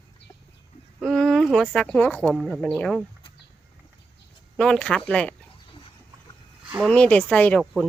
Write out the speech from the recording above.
หัวซักหัวขวมแล้วบัดนี้ เอ้า นอนขัดแหละ บ่มีได้ใส่ดอกพุ่น